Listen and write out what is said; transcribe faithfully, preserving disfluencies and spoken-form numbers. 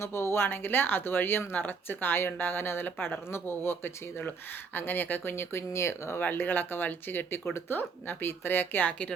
പോവുകയാണെങ്കിൽ അതുവഴിയും നിറച്ച് കായ ഉണ്ടാകാനും അതുപോലെ പടർന്നു പോവുകയൊക്കെ ചെയ്തോളൂ. അങ്ങനെയൊക്കെ കുഞ്ഞു കുഞ്ഞ് വള്ളികളൊക്കെ വലിച്ച് കെട്ടിക്കൊടുത്തു. അപ്പോൾ ഇത്രയൊക്കെ ആക്കിയിട്ടുണ്ട്.